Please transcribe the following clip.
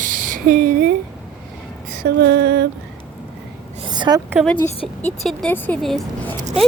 Şöyle. Tamam. Sam Kamadisi içindesiniz.